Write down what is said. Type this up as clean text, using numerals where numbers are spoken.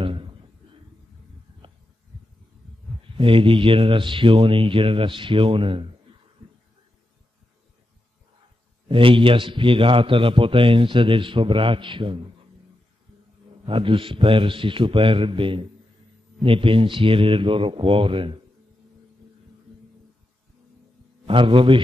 E di generazione in generazione. Egli ha spiegato la potenza del suo braccio, ha disperso i superbi nei pensieri del loro cuore. Ha rovesciato